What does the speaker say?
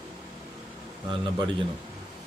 நான் இன்னும் படிக்கணும்.